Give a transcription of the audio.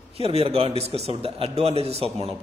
Here we are going to discuss about the advantages of monopoly.